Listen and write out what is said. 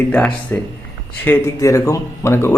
দিয়ে আসছে সেই দিক দিয়ে এরকম মানে।